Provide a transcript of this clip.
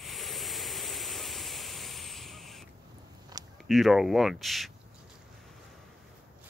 Eat our lunch.